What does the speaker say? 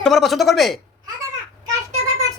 তোমার পছন্দ করবে? হ্যাঁ বাবা, কাস্টমার।